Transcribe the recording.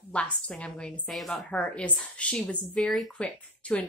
Last thing I'm going to say about her is she was very quick to